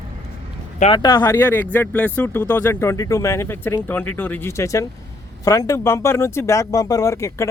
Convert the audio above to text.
Tata Harrier XZ Plus, 2022 manufacturing, 22 registration. Front bumper నుంచి back bumper వరకు ఎక్కడ.